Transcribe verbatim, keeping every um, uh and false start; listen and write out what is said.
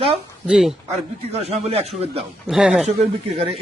দাও। জি। আর বিক্রি করার সময় বলে একশো করে দাও। হ্যাঁ, হ্যাঁ। একশো করে বিক্রি করে।